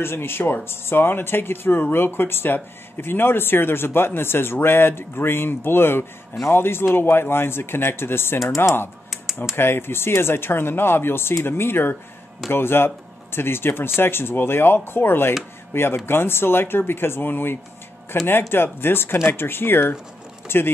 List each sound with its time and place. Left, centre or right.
0.0 s speech: left
9.1 s typing: centre
9.6 s speech: left